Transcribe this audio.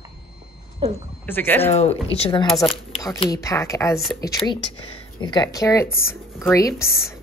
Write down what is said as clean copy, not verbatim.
Is it good? So each of them has a Pocky pack as a treat. We've got carrots, grapes.